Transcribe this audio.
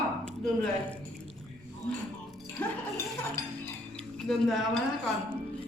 ลืมเลย ลืมเลยเอามาก่อน